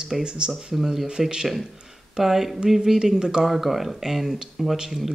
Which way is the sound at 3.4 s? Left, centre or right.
Centre.